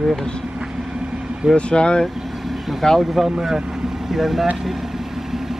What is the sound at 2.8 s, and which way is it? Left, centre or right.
Speech, centre.